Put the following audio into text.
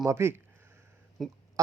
মাফিক।